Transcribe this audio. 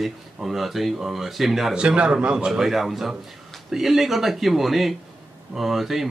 चाहिँ सेमिनारहरूमा भइरहेको हुन्छ। यसले गर्दा के भयो भने चाहिँ।